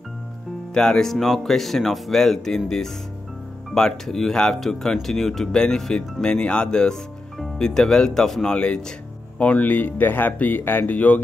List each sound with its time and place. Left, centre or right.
0.7 s speech: centre
3.7 s speech: centre
9.4 s speech: left